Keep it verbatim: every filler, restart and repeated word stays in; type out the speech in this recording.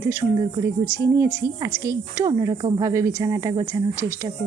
সুন্দর করে গুছিয়ে নিয়েছি। আজকে একটু অন্যরকমভাবে বিছানাটা গোছানোর চেষ্টা করব।